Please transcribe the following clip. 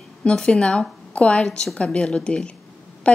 No final, corte o cabelo dele.